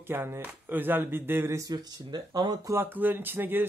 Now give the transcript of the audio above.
Yani özel bir devresi yok içinde. Ama kulaklığın içine gelir.